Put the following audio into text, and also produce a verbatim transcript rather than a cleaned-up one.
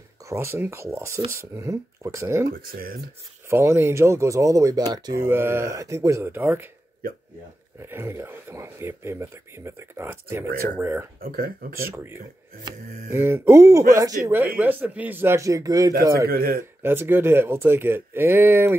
Crossing Colossus. Mm-hmm. Quicksand. Quicksand. Fallen Angel goes all the way back to, uh, oh, yeah. I think, was it the Dark? Yep. Yeah. All right, here we go. Come on, be a, be a mythic, be a mythic. Ah, oh, damn it, it's a rare. Okay, okay. Screw you. Okay. And, and ooh, actually, Rest in Peace. Rest in Peace is actually a good card. That's a good hit. That's a good hit. We'll take it. And we